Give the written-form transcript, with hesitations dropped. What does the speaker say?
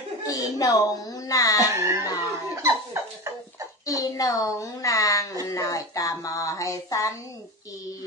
อีหนงนางน้อย อีหนงนางน้อยตาหมอให้สันจี